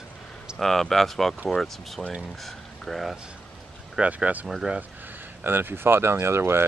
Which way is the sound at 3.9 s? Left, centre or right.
Centre.